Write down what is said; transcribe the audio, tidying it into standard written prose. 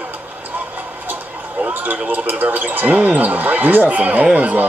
Bolt's doing a little bit of everything tonight. He got some hands on.